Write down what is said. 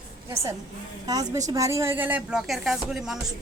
ঠিক আছে? কাজ বেশি ভারী হয়ে গেলে ব্লকের কাজগুলি মানুষ।